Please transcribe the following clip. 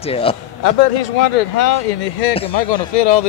I bet he's wondering how in the heck am I going to fit all